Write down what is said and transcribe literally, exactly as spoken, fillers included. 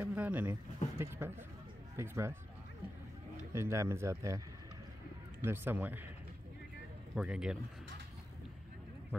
Haven't found any. Big surprise. Big surprise. There's diamonds out there. They're somewhere. We're gonna get them. We're